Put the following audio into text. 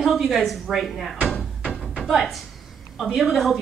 Help you guys right now, but I'll be able to help you.